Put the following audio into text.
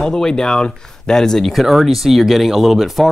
All the way down, that is it. You can already see you're getting a little bit far.